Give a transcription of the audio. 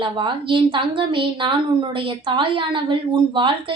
அல்லவா? என் தங்கமே, நான் உன்னுடைய தாயானவள் உன் வாழ்க்கை.